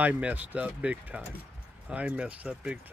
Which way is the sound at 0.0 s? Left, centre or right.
Right.